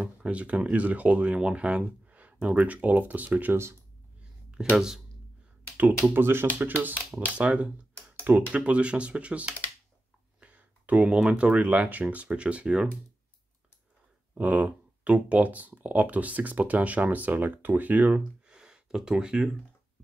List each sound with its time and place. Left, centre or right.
0.0 s speech: centre
4.5 s speech: centre
6.1 s speech: right; by 12.8 s centre
14.3 s speech: right
18.5 s gasp: centre